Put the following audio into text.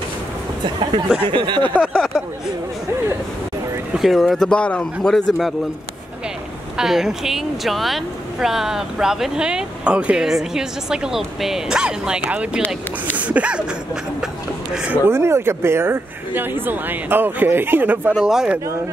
Okay, we're at the bottom. What is it, Madeline? Okay. King John from Robin Hood. Okay. He was just like a little bitch, and like I would be like. Wasn't he like a bear? No, he's a lion. Okay, you're gonna fight a lion. No.